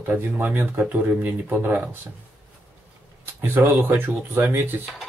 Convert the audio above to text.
Один момент, который мне не понравился. И сразу хочу вот заметить,